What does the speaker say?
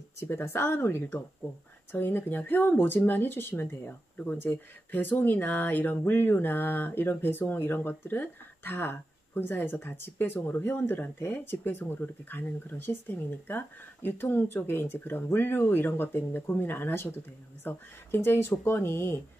집에다 쌓아놓을 일도 없고 저희는 그냥 회원 모집만 해주시면 돼요. 그리고 이제 배송이나 이런 물류나 이런 배송 이런 것들은 다 본사에서 다 직배송으로 회원들한테 직배송으로 이렇게 가는 그런 시스템이니까 유통 쪽에 이제 그런 물류 이런 것 때문에 고민을 안 하셔도 돼요. 그래서 굉장히 조건이